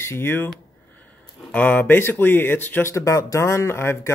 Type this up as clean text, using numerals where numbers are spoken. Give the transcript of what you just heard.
ECU. Basically, it's just about done.